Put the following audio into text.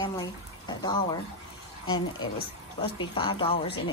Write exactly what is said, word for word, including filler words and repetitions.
Family a dollar, and it was supposed to be five dollars, and it